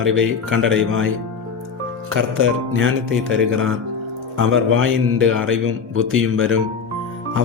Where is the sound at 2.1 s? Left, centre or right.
Right.